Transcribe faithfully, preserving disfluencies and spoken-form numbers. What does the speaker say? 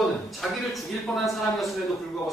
자기를 죽일 뻔한 사람이었음에도 불구하고.